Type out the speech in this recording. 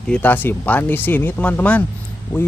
Kita simpan di sini teman-teman.